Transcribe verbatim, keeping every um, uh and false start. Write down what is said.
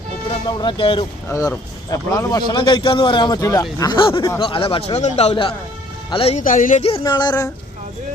മൂപ്പരെന്നാ ഉടനെ കയറും. അത് കയറും. എപ്പോഴാണ് ഭക്ഷണം കഴിക്കാന്ന് പറയാൻ പറ്റില്ല. അല്ല, ഭക്ഷണം ഒന്നും ഉണ്ടാവില്ല. അല്ല, ഈ തലയിലേക്ക് വരുന്ന ആളാരാ?